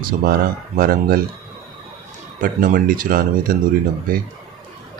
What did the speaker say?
112, Warangal Patna Mandi 94, tandoori 90।